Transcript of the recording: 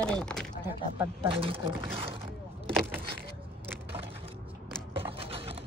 Teka, padparin ko.